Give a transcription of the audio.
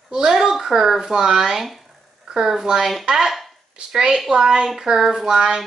Little curved line, curved line up, straight line, curved line.